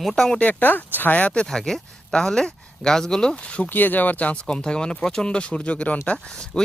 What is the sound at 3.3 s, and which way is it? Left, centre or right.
Speech, left.